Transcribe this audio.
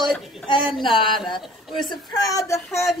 And Nina. We're so proud to have